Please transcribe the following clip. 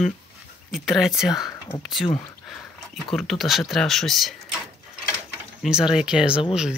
І треться об цю. І тут ще треба щось. Він зараз, як я завожу,